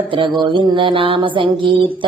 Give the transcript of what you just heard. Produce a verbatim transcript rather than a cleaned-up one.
గోవింద నామ సంకీర్తన.